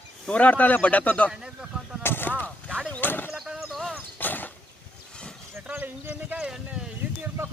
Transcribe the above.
ತೂರಾಡ್ತಾ ಇದೆ ಬಡ್ಡತ್ತದ್ದು. ಎಣ್ಣೆ ಬೇಕು ಅಂತ ಗಾಡಿ ಓಡಿಕಿಲ್ಲ ಕಣದು. ಪೆಟ್ರೋಲ್ ಇಂಜಿನ್ಗೆ ಎಣ್ಣೆ ಈಟಿ ಇರ್ಬೇಕು.